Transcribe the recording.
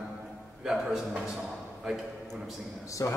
that person in the song, like when I'm singing that. So.